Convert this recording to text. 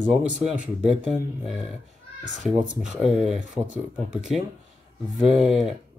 אזור מסוים של בטן, סחיבות, כפות מרפקים.